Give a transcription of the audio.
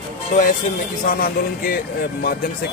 तो ऐसे में किसान आंदोलन के माध्यम से।